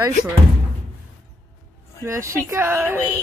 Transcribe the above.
Go for it. There she goes.